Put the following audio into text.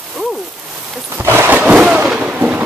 Ooh. This is